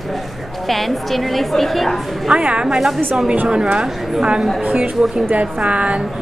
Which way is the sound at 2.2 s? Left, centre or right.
Right.